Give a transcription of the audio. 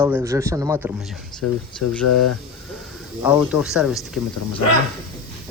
Але вже все, нема тормозів. Це вже out of service з такими тормозами.